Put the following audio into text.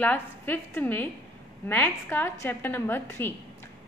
Class fifth में maths का chapter number 3।